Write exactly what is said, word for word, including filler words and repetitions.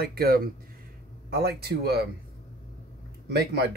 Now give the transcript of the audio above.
Like um, I like to um, make my